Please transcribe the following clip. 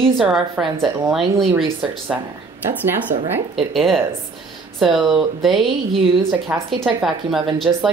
These are our friends at Langley Research Center. That's NASA, right? It is. So they used a CascadeTech vacuum oven just like